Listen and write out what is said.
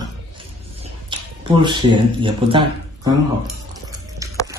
不咸也不淡，刚好。